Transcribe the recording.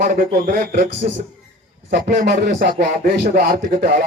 ಮಾಡಬೇಕು ಅಂದ್ರೆ drugs supply ಮಾಡಿದ್ರೆ ಸಾಕು, ಆ ದೇಶದ ಆರ್ಥಿಕತೆ ಹಾಳ.